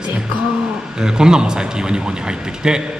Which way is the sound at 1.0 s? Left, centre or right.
Centre.